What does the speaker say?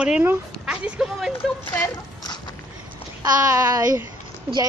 Moreno. Así es como vence un perro. Ay, ya.